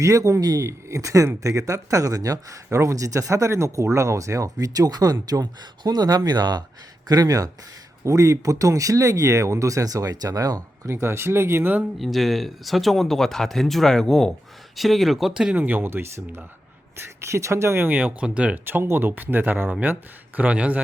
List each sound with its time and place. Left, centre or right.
0.0 s speech: right
7.1 s speech: right
8.0 s speech: right
11.0 s speech: right
11.9 s speech: centre
15.5 s speech: right
17.8 s speech: right
18.6 s speech: right